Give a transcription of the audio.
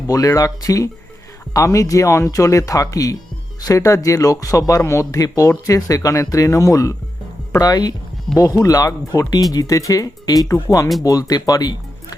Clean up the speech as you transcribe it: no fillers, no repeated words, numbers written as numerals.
বলে রাখছি, আমি যে অঞ্চলে থাকি সেটা যে লোকসভার মধ্যে পড়ছে সেখানে তৃণমূল প্রায় বহু লাখ ভোটই জিতেছে, এইটুকু আমি বলতে পারি।